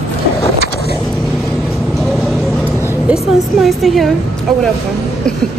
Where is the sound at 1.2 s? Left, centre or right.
Centre.